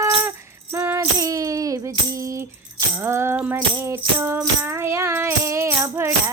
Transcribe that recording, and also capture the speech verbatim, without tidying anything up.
મહાદેવજી, અમને તો માયાએ અભડા.